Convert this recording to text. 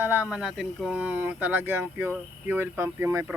Malalaman natin kung talagang fuel pump yung may